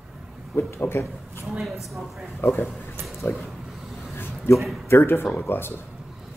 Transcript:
What? Okay. Only with small print. Okay. It's like, you're very different with glasses.